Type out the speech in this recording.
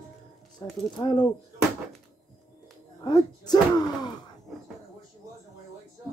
Cypher Tylo. Acha!